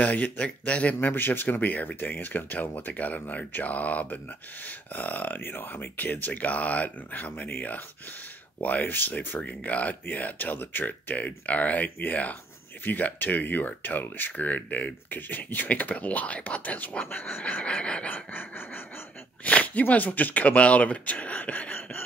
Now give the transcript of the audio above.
That membership's going to be everything. It's going to tell them what they got on their job and, you know, how many kids they got and how many wives they friggin' got. Yeah, tell the truth, dude. All right? Yeah. If you got two, you are totally screwed, dude, because you ain't gonna lie about this one. You might as well just come out of it.